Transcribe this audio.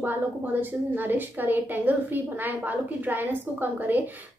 बालों को बहुत अच्छे से नरिश करे, टेंगल फ्री बनाए, बालों की ड्राइनेस को कम करे।